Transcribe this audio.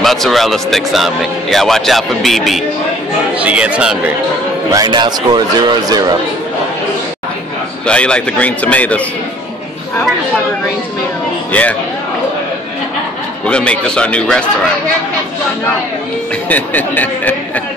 Mozzarella sticks on me. You gotta watch out for BB. She gets hungry. Right now, score 0-0. So how you like the green tomatoes? I always love the green tomatoes. Yeah. We're gonna make this our new restaurant. I know.